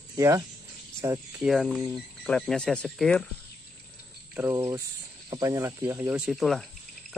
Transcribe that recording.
Ya. Bagian klepnya saya sekir. Terus apanya lagi ya, ya wis itulah.